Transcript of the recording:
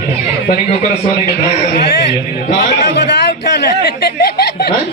तनिक ओकर सोने के ध्यान कर देना चाहिए। कहाँ? हैं?